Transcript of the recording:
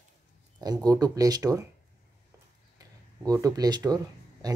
And go to Play Store. Go to Play Store and